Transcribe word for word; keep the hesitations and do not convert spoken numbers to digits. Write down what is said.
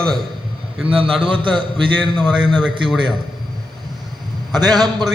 ഇന്ന് നടുവത്ത് വിജയൻ എന്ന് പറയുന്ന വ്യക്തി കൂടിയാണ്. അദ്ദേഹം.